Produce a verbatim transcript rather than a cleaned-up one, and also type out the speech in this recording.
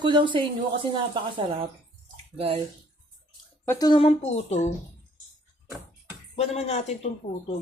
Ko lang sa inyo kasi napakasarap. Guys. Ito naman puto. Ba naman natin itong puto.